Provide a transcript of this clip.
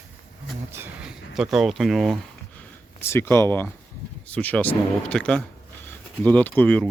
От. Така от у нього цікава сучасна оптика. Додаткові.